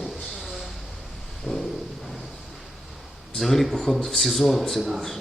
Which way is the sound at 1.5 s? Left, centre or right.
Left.